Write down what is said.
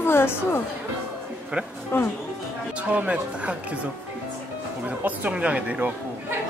보였어. 그래? 응. 처음에 딱 계속 거기서 버스 정류장에 내려갖고.